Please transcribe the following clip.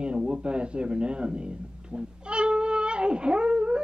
A whoop ass every now and then.